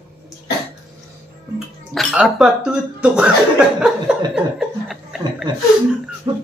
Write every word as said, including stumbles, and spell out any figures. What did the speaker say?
Apa tutuk?